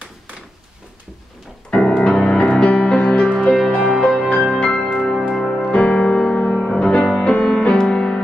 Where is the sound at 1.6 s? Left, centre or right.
Centre.